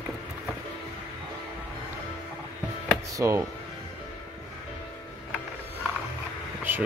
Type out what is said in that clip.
So, show